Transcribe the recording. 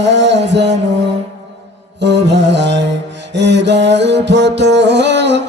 জানো ও ভাই, এ গল্প তো।